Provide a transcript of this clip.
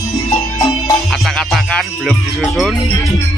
Acak-acakan belum disusun.